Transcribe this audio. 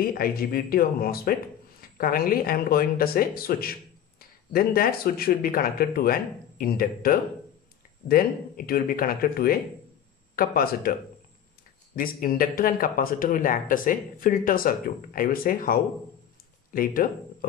IGBT or MOSFET. Currently I am drawing it as a switch. Then that switch will be connected to an inductor. Then it will be connected to a capacitor. This inductor and capacitor will act as a filter circuit. I will say how later.